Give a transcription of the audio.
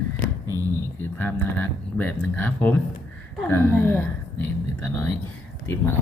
นี่คือภาพน่ารักอีกแบบหนึ่งครับผม ทำอะไรอ่ะ นี่ตาน้อยติดมา